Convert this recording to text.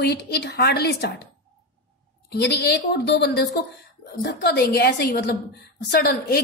It, it hardly start. यदि एक और दो बंदे उसको धक्का देंगे ऐसे ही, मतलब सडन। एक।